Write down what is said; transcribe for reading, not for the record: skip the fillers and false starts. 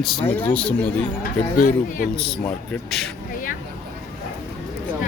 మీరు చూస్తున్నది Pebbair bulls market.